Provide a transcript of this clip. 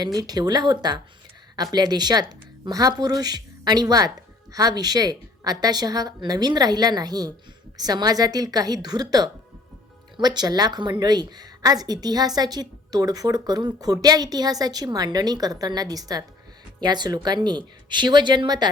यांनी ठेवला होता. आपल्या देशात महापुरुष आणि वाद हा विषय आताशहा नवीन राहिला नाही. समाजातील काही धूर्त व चलाख मंडळी आज इतिहासाची तोडफोड करून खोट्या इतिहासाची मांडणी करताना दिसतात. याच लोकांनी शिवजन्म.